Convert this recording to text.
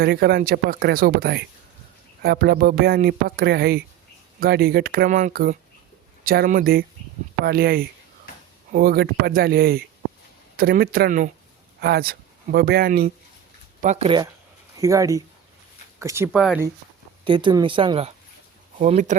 झरेकरांच्या पाखऱ्यासोबत आहे. आपला बब्या आणि पाखऱ्या आहे गाडी गट क्रमांक 4मध्ये पाहिली आहे व गटपास झाली आहे. तर मित्रांनो, आज बब्या आणि पाखऱ्या ही गाडी कशी पळाली ते तुम्ही सांगा व मित्र.